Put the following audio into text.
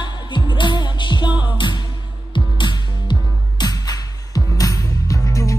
Aking reaksyon.